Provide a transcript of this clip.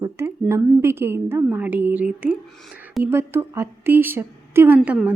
ನಂಬಿಕೆಯಿಂದ ಮಾಡಿ ಈ ರೀತಿ. ಇವತ್ತು ಅತಿ ಶಕ್ತಿವಂತ.